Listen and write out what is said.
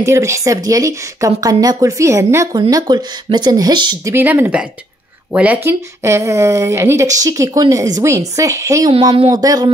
كندير بالحساب ديالي، كنبقى ناكل فيها ناكل ناكل، ما تنهش الدبيله من بعد. ولكن يعني داكشي كيكون زوين صحي وما مضر.